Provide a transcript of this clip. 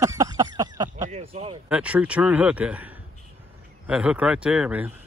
That true turn hook, that hook right there, man.